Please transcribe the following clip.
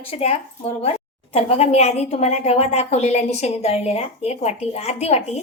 लक्ष द्या बरोबर. तर बघा, मी आधी तुम्हाला रवा दाखवलेला निशाणी दळलेला, एक वाटी, अर्धी वाटी.